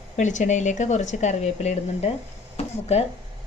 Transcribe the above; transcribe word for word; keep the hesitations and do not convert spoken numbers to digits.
വെളിച്ചെണ്ണയിലേക്ക് കുറച്ച് കറിവേപ്പില ഇടുന്നുണ്ട്. നമുക്ക്.